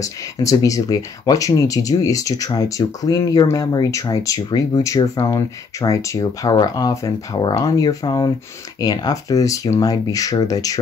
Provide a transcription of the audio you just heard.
And so basically what you need to do is to try to clean your memory, try to reboot your phone, try to power off and power on your phone. And after this, you might be sure that your